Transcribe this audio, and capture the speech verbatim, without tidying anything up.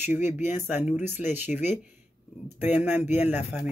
Cheveux bien, ça nourrit les cheveux vraiment bien, la famille.